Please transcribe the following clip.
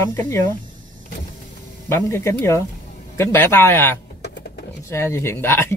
Bấm kính vô. Bấm cái kính vô. Kính bẻ tay à. Xe gì hiện đại.